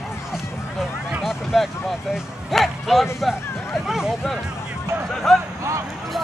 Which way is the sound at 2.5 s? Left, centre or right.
Centre.